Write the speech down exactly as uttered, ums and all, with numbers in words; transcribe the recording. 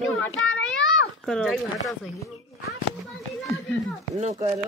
करो। नो करो।